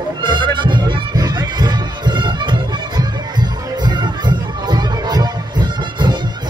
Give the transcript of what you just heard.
Pero.